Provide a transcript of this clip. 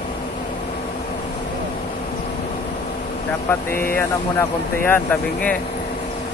Dapat ano muna konti yan, tabingi.